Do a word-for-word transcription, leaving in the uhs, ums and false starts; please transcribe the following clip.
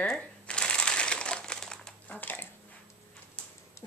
Okay.